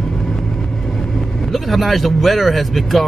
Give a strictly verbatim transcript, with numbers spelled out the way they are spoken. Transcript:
Look at how nice the weather has become.